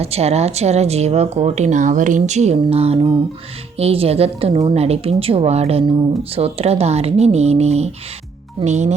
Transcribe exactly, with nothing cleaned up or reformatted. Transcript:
చరాచర జీవకోటినావరించియున్నాను. ఈ జగత్తును నడిపించువాడను, సూత్రధారిని నేనే. నేనే.